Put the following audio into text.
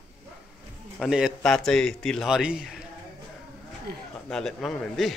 अनि यता चाहिँ तिलहरी। Hotna lepmang membi.